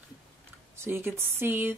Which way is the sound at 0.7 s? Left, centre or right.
Right.